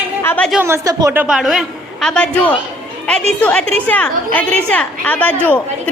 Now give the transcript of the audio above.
આ બાજુ મસ્ત ફોટો પાડો. હે, આ બાજુ જુઓ. એ દિશુ, એ ત્રિષા, એ ત્રિષા, આ બાજુ જુઓ.